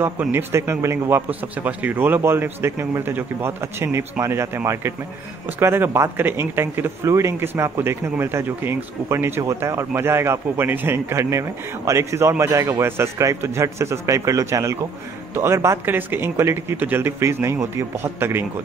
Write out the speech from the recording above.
तो आपको निप्स देखने को मिलेंगे, वो आपको सबसे firstly roller ball nips देखने को मिलते हैं, जो कि बहुत अच्छे निप्स माने जाते हैं मार्केट में। उसके बाद अगर बात करें इंक टैंक की, तो फ्लूइड इंक इसमें आपको देखने को मिलता है, जो कि इंक्स ऊपर नीचे होता है और मजा आएगा आपको ऊपर नीचे इंक करने में। और एक चीज़ और मजा आएगा वो है सब्सक्राइब, तो झट से सब्सक्राइब कर लो चैनल को। तो अगर बात करें इसके इंक क्वालिटी की, तो जल्दी फ्रीज नहीं होती है, बहुत तगड़ी इंक होती है।